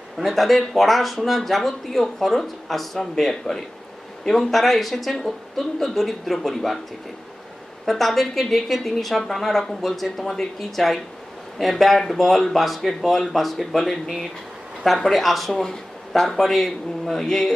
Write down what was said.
মানে তাদের পড়াশোনা যাবতীয় খরচ আশ্রম বের করে, এবং তারা এসেছেন অত্যন্ত দরিদ্র পরিবার থেকে। তা তাদেরকে ডেকে তিনি সব নানা রকম বলছেন, তোমাদের কি চাই? Bat ball, basketball, বাস্কেটবলের net, তারপরে আসন, তারপরে ইয়ে।